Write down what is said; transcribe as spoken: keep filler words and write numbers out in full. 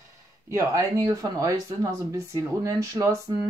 Ja, einige von euch sind noch so ein bisschen unentschlossen.